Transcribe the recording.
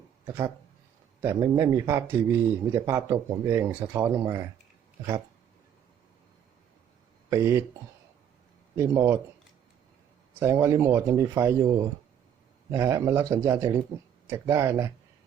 นะครับ แต่ไม่มีภาพทีวี มีแต่ภาพตัวผมเองสะท้อนออกมานะครับ ปิด รีโมท แสดงว่ารีโมทยังมีไฟอยู่ นะฮะมันรับสัญญาณจากได้นะ